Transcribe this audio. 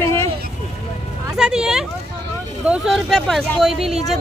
है। दिए 200 रुपये पर्स, कोई भी लीजिए।